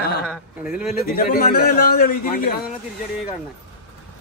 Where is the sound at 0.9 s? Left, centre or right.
Left.